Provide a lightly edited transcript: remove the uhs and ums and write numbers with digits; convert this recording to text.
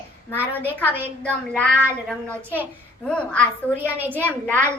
મારો દેખાવ એકદમ લાલ રંગનો છે. હું આ સૂર્યની જેમ લાલ.